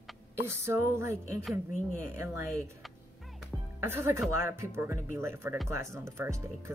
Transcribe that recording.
It's so like inconvenient, and like I feel like a lot of people are gonna be late for their classes on the first day because